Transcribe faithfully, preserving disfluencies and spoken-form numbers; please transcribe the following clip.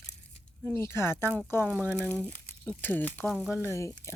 ไม่มีขาตั้งกล้องมือนึงถือกล้องก็เลย